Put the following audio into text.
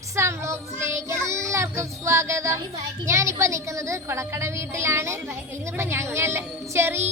വ്ലോഗ്സിലേക്ക് എല്ലാവർക്കും സ്വാഗതം. ഞാനിപ്പോൾ നിൽക്കുന്നത് കൊളക്കട വീട്ടിലാണ്. ഇന്നിപ്പോൾ ഞങ്ങൾ ചെറിയ